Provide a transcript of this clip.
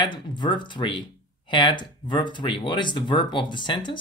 Had verb 3. Had verb 3. What is the verb of the sentence?